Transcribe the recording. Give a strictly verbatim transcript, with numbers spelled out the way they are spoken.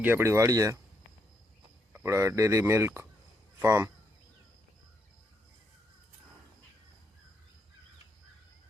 ગયા આપણી વાડીએ, આપણા dairy milk farm.